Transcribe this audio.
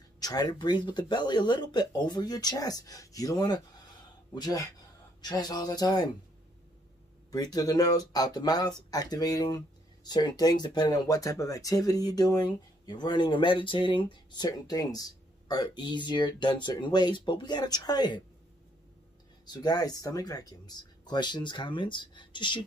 Try to breathe with the belly a little bit over your chest. You don't want to with your chest all the time. Breathe through the nose, out the mouth, activating certain things depending on what type of activity you're doing. You're running or meditating. Certain things are easier done certain ways, but we got to try it. So guys, stomach vacuums. Questions, comments, just shoot.